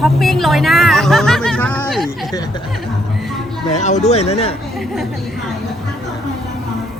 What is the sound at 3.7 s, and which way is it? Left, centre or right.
Speech, centre.